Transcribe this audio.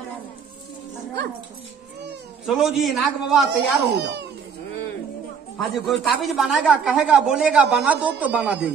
चलो जी नाग बाबा तैयार हो जाओ। हाँ जी, कोई ताबीज बनाएगा, कहेगा, बोलेगा बना दो तो बना देंगे।